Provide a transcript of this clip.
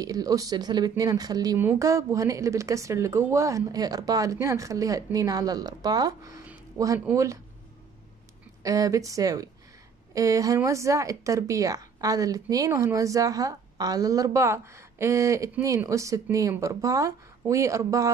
الأس اللي سالب 2 هنخليه موجب، وهنقلب الكسر اللي جوه، هي 4 على 2 هنخليها 2 على 4، وهنقول بتساوي، هنوزع التربيع على الاتنين وهنوزعها على الأربعة، 2 أس 2 ب4، و4.